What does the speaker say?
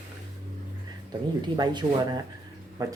ตอนนี้อยู่ที่ไบชัวนะฮะมา